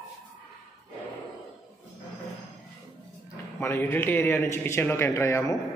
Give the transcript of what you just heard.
మన utility area నుంచి కిచెన్లోకి ఎంటర్ అయ్యాము.